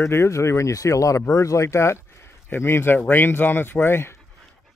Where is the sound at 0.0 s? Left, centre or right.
Left.